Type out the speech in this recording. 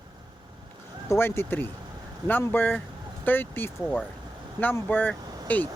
23, number 34, number 8.